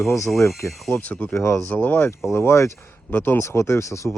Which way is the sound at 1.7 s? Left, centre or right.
Left.